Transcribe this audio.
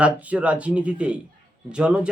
রাজ্য রাজনীতিতে।